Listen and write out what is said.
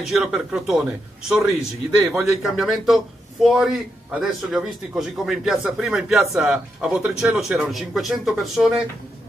In giro per Crotone, sorrisi, idee, voglia di cambiamento fuori. Adesso li ho visti così come in piazza prima, in piazza a Botricello c'erano 500 persone.